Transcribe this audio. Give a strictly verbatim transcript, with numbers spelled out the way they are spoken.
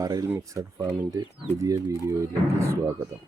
R L mixed ഫാമിന്റെ പുതിയ വീഡിയോയിലേക്ക് സ്വാഗതം.